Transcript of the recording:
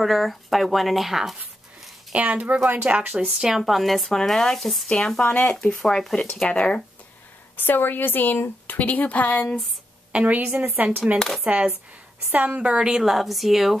By 1.5. And we're going to actually stamp on this one, and I like to stamp on it before I put it together. So we're using Tweety Who Puns, and we're using the sentiment that says, "Some birdie loves you."